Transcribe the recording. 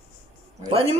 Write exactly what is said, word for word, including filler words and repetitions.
Понимаешь?